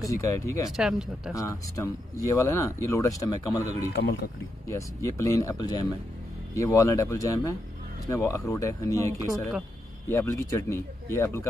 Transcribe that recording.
उसी का है, ठीक है। स्टेम जो होता है। हाँ स्टेम, ये वाला है ना, ये लोटस स्टेम है, कमल ककड़ी। कमल ककड़ी। यस, ये plane Apple jam है, ये walnut Apple jam है, इसमें वो अखरोट है, हनी है, केसर है। ये एप्पल की चटनी, ये एप्पल का।